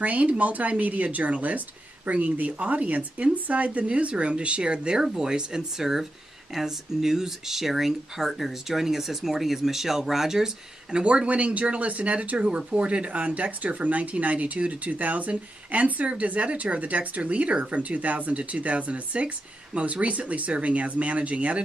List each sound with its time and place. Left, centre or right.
0.0 s speech: right